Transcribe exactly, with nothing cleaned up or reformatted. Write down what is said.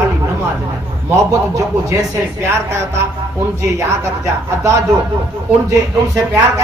नमाज ने मोहब्बत जेको जैसे प्यार कयो था उनजे याद रखजा अदा जो उनजे उनसे प्यार।